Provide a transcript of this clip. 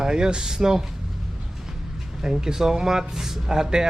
Ayos, no? Thank you so much, Ate.